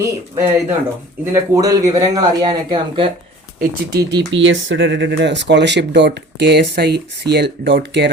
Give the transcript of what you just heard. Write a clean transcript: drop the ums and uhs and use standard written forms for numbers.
ഈ ഇത് കണ്ടോ, ഇതിന്റെ കൂടുതൽ വിവരങ്ങൾ അറിയാനൊക്കെ നമുക്ക് https scholarship.ksicl.kerala.